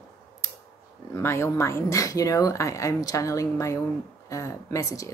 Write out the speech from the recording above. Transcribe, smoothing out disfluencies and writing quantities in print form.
my own mind, you know, I'm channeling my own messages.